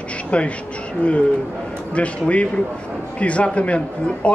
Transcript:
Dos textos deste livro, que exatamente.